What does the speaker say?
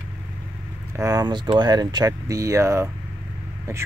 Let's go ahead and check the make sure.